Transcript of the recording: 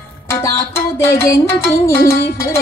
歌子で元気に触れ。